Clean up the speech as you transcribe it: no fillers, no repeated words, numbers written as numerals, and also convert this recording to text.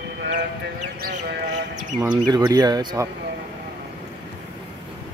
मंदिर बढ़िया है साफ।